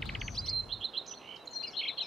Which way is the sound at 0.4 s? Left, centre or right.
Centre.